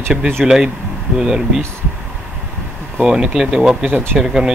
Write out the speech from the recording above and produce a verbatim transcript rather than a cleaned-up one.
छब्बीस जुलाई दो हज़ार बीस को निकले थे, वो आपके साथ शेयर करने।